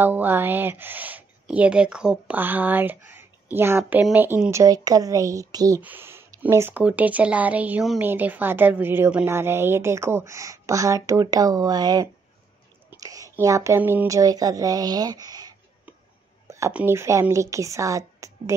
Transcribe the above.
हुआ है। ये देखो पहाड़, यहाँ पे मैं इंजॉय कर रही थी। मैं स्कूटी चला रही हूँ, मेरे फादर वीडियो बना रहे हैं। ये देखो पहाड़ टूटा हुआ है। यहाँ पे हम इंजॉय कर रहे हैं अपनी फैमिली के साथ।